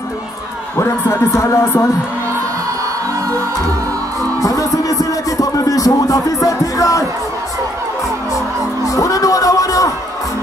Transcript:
What them say this is the last one? And you see me select it up, me be shoot off, set it right. You don't know that one, yeah?